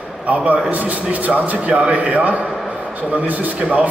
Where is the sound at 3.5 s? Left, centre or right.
Right.